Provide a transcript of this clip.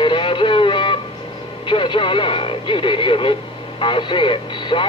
Ciao, you didn't hear me. I said.